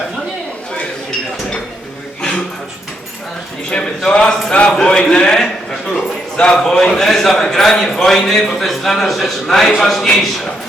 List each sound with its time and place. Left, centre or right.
3.7 s a man's voice: centre